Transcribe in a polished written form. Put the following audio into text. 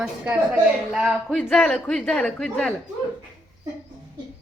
नमस्कार सगळ्यांना. खुश झालं, खुश झालं, खुश झालं.